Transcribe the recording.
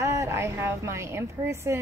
I have my in-person.